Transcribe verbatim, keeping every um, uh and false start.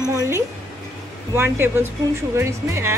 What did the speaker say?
Only one tablespoon sugar इसमें add.